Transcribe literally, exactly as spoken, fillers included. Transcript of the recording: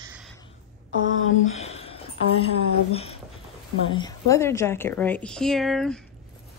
Um, I have my leather jacket right here.